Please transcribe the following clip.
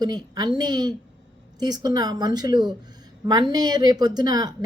అన్నీ తీసుకున్న మనుషులు మన్నే రేపొద్దున.